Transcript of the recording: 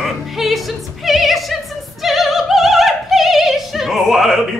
Patience, patience, and still more patience. Oh, I'll be